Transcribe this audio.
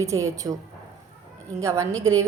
చేయొచ్చు. ఇంకా అవన్నీ గ్రేవీ.